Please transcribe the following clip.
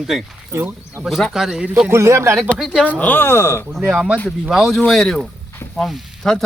કઈ. એવું? આપણે શિકાર એ રીતે તો ખુલ્લે આમ ડાયરેક્ટ પકડી જ લેવાનું. હા. ખુલ્લે આમ જ બીવાઓ જોવાય રહ્યો આમ થર.